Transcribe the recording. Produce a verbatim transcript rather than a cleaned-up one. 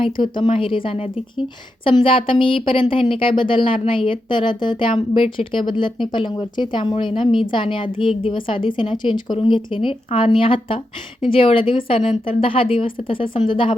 माहिती होतं माहेरी जाण्याआधी की समजा आता मी येईपर्यंत ह्यांनी काय बदलणार नाही आहेत, तर आता त्या बेडशीट काही बदलत नाही पलंगवरची, त्यामुळे ना मी जाण्याआधी एक दिवस आधीच आहे ना चेंज करून घेतली नाही. आणि आता जेवढ्या दिवसानंतर दहा दिवस तर तसं समजा दहा.